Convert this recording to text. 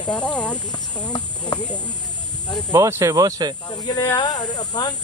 करा यार, बहुत सही, बहुत सही। ये ले यार, अफान।